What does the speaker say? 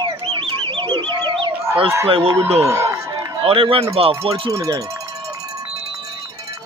First play, what we doing? Oh, they run the ball, 42 in the game.